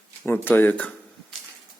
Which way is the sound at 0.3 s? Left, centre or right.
Left.